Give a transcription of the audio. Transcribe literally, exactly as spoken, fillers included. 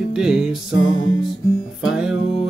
Day songs, fire.